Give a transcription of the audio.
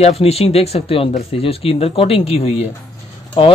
आप फिनिशिंग देख सकते हो अंदर से, जो इसकी अंदर कोटिंग की हुई है। और।